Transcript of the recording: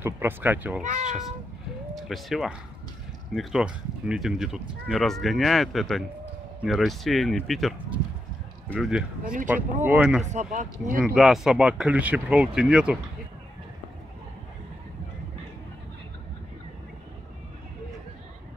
Тут проскакивало сейчас. Красиво. Никто митинги тут не разгоняет. Это не Россия, не Питер. Люди спокойно. Собак нету. Да, собак колючей проволоки нету.